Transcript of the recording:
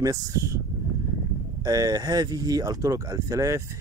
مصر. هذه الطرق الثلاث.